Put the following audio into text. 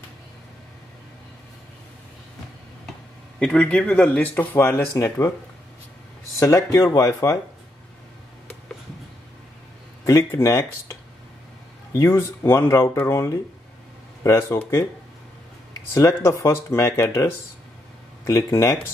It will give you the list of wireless network. Select your Wi-Fi. Click Next. Use one router only. Press OK. Select the first MAC address. Click Next.